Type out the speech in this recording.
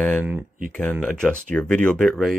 And you can adjust your video bitrate.